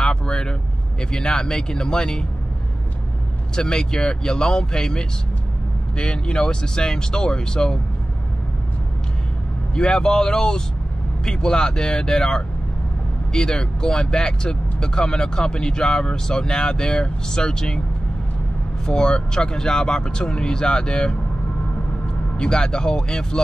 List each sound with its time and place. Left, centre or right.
0.0 s vehicle: left
1.1 s speech: centre
3.5 s speech: centre
9.8 s speech: left
18.9 s speech: centre